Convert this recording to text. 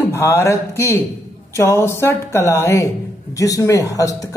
भारत की 64 कलाएं, जिसमें